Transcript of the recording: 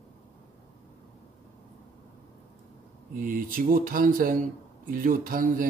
이 지구 탄생, 인류 탄생.